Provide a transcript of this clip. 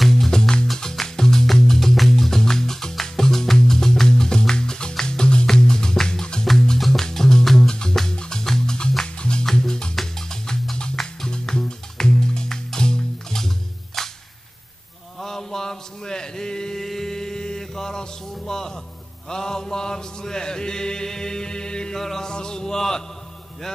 اللهم صل عليك رسول الله، اللهم صل عليك رسول الله.